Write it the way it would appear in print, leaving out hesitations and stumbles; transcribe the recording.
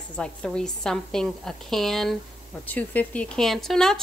It's like $3 something a can or $2.50 a can. So not